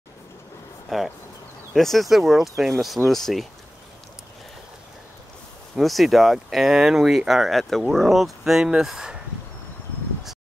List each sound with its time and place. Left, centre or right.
0.8 s speech: centre
5.8 s speech: centre